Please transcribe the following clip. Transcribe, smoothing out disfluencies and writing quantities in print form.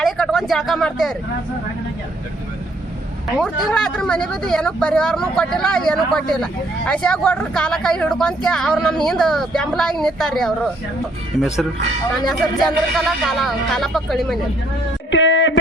ಕಟ್ಕೊಂಡ್ ಜಳಕ ಮಾಡ್ತೇವ್ರಿ. 3 ತಿಂಗಳ ಆತ್ರ ಮನೆ ಬಿದ್ದು ಏನೂ ಪರಿಹಾರನೂ ಕೊಟ್ಟಿಲ್ಲ, ಏನೂ ಕೊಟ್ಟಿಲ್ಲ. ಅಶಾಗೌಡ್ರು ಕಾಲ ಕೈ ಹಿಡ್ಕೊಂತ ಅವ್ರು ನಮ್ಮ ಹಿಂದ ಬೆಂಬಲ ಆಗಿ ನಿಂತಾರ್ರಿ ಅವರು. ನಿಮ್ಮ ಹೆಸರು? ನನ್ನ ಹೆಸರು ಚಂದ್ರಕಲಾ ಕಾಲಪ್ಪ ಕಳಿಮನಿ.